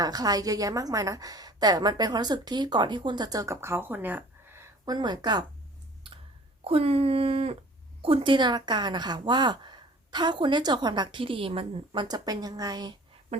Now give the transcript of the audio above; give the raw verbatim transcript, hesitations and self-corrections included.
ใครเยอะแยะมากมายนะ แต่มันเป็นความรู้สึกที่ก่อนที่คุณจะเจอกับเขาคนเนี้ย มันเหมือนกับ คุณ คุณจินตนาการนะคะว่า ถ้าคุณได้เจอความรักที่ดีมันมันจะเป็นยังไง มัน